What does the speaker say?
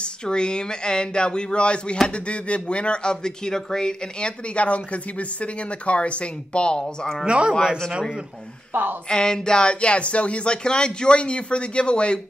Stream, and we realized we had to do the winner of the KetoKrate, and Anthony got home because he was sitting in the car saying balls on our live stream. I wasn't. I was at home. Balls. And yeah, so he's like, can I join you for the giveaway?